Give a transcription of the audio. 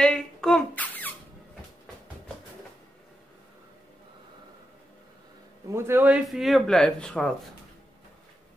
Kom. Je moet heel even hier blijven, schat.